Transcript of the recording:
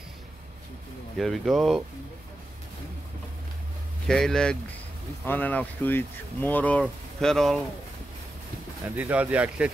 Here we go. K-legs, on and off switch, motor, pedal, and these are the accessories.